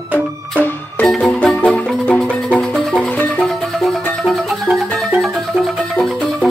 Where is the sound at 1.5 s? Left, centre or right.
Left.